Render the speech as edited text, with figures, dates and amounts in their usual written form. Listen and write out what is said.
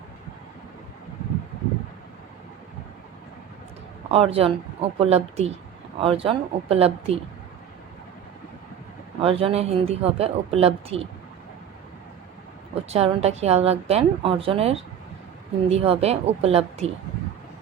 অর্জন উপলব্ধি, অর্জন উপলব্ধি। অর্জনের হিন্দি হবে উপলব্ধি। উচ্চারণটা খেয়াল রাখবেন, অর্জনের হিন্দি হবে উপলব্ধি।